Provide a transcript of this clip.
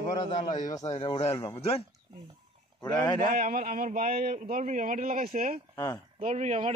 আমার ভাই 10 বিঘা মাটি লাগাইছে। হ্যাঁ, 10 বিঘা মাটি।